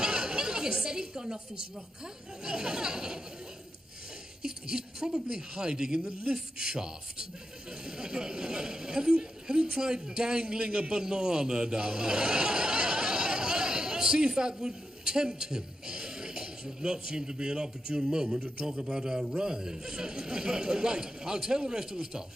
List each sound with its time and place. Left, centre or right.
0.0 s a sound: right
2.4 s speech: right
4.4 s a man's voice: right